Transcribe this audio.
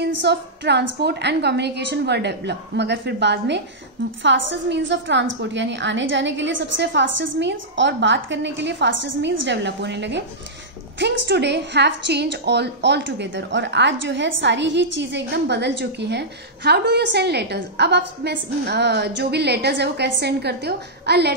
Means of transport and communication were developed. मगर फिर बाद में fastest means of transport यानी आने जाने के लिए सबसे फास्टेस्ट मीन्स और बात करने के लिए fastest means develop होने लगे। Things today have change all together, और आज जो है सारी ही चीजें एकदम बदल चुकी हैं। How do you send letters? अब आप जो भी लेटर्स है वो कैसे सेंड करते हो? अ